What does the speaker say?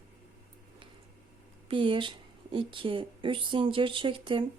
1, 2, 3 zincir çektim.